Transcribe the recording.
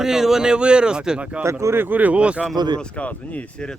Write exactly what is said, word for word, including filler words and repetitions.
Вони виростуть. На, на камеру, Та кури, кури, на камеру господи. розказую. Ні, Сіря.